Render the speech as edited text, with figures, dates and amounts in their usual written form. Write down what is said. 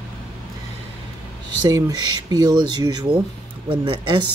Same spiel as usual. When the S